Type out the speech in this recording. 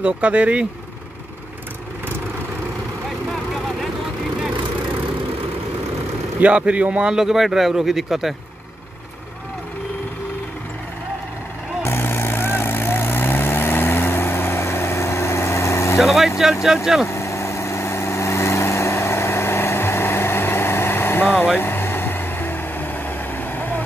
धोखा दे रही। या फिर यो मान लो कि भाई ड्राइवरों की दिक्कत है। चल भाई चल चल चल ना भाई।